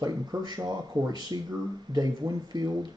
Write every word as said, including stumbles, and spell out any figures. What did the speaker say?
Clayton Kershaw, Corey Seager, Dave Winfield,